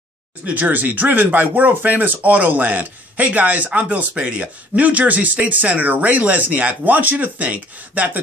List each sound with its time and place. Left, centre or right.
0.5 s speech: right